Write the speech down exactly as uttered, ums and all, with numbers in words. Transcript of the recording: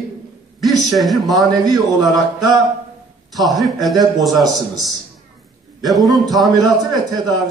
Bir şehri manevi olarak da tahrip eder, bozarsınız. Ve bunun tamiratı ve tedavisi.